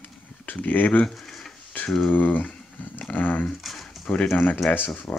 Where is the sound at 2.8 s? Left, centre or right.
Left.